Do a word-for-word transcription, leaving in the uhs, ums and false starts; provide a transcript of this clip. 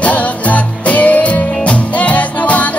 Love luck, dear. There's no one.